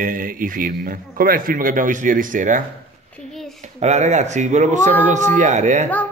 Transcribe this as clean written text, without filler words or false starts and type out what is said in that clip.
I film. Com'è il film che abbiamo visto ieri sera? Fighissimo. Allora ragazzi, ve lo possiamo consigliare, eh?